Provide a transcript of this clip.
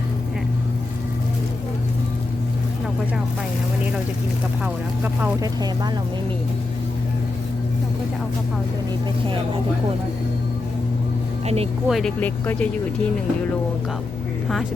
เนี่ย เราก็จะเอาไปนะ วันนี้เราจะกินกะเพรานะกะเพราแท้ๆบ้านเราไม่มี เราก็จะเอากะเพราตัวนี้ไปแทนนะทุกคน อันนี้กล้วยเล็กๆ ก็จะอยู่ที่1ยูโรกับ